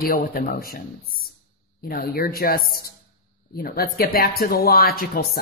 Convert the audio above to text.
Deal with emotions. You know, you're just, you know, let's get back to the logical side.